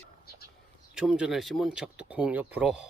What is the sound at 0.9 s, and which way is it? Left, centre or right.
Speech, centre.